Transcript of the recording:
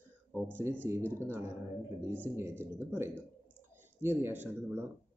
Oxygen സ്വീകരിക്കുന്ന ആളാണ് reducing agent എന്ന് പറയുന്നത്. ഈ റിയാക്ഷനകത്ത് നമ്മൾ